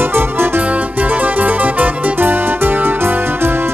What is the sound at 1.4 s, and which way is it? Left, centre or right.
Music, right.